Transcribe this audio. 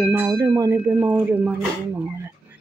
པདྨ་ཧཱུྃ་རེ་མ་ཎི་པདྨ་ཧཱུྃ་རེ་མ་ཎི་པདྨ་ཧཱུྃ་རེ།